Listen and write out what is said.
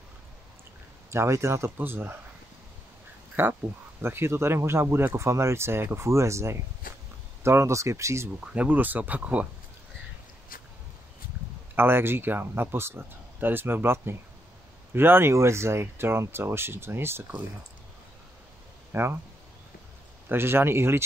Dávejte na to pozor. Chápu, za chvíli to tady možná bude jako v Americe, jako v USA. Torontovský přízvuk, nebudu se opakovat. Ale jak říkám, naposled, tady jsme v Blatný. Žádný USA, Toronto, Washington, nic takového. Jo? Takže žádný ihličky.